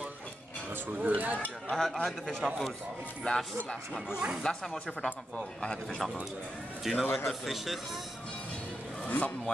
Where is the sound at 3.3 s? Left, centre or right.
Left.